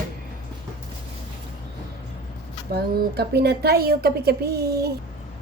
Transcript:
Pang kape na tayo, kape-kape.